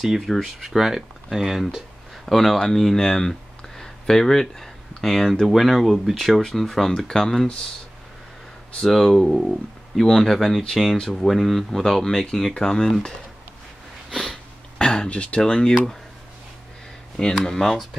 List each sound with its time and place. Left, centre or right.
0.0 s speech: centre
2.2 s speech: centre
8.7 s speech: centre
14.1 s sniff: centre
15.0 s speech: left
17.5 s speech: centre